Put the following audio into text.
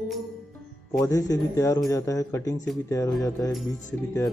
पौधे से भी तैयार हो जाता है, कटिंग से भी तैयार हो जाता है, बीज से भी तैयार।